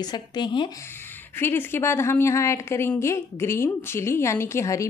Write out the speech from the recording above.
सकते हैं। फिर इसके बाद हम यहाँ ऐड करेंगे ग्रीन चिली यानी कि हरी।